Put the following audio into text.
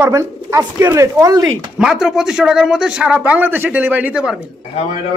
পারবেন। আজকের rate only মাত্র 2500 টাকার মধ্যে সারা বাংলাদেশে ডেলিভারি নিতে পারবেন। হ্যাঁ ভাই, এটা।